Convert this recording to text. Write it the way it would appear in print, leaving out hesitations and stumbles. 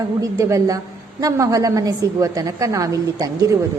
ಹೂಡಿದ್ದೆವಲ್ಲ. ನಮ್ಮ ಹೊಲಮನೆ ಸಿಗುವ ತನಕ ನಾವಿಲ್ಲಿ ತಂಗಿರುವುದು.